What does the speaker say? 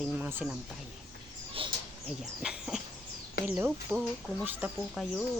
Yung mga sinampay. Ayan. Hello po. Kumusta po kayo?